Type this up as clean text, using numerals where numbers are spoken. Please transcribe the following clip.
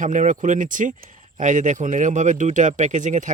সামনে আমরা খুলে নিচ্ছি। এই যে দেখুন, এরকমভাবে দুইটা প্যাকেজিংয়ে।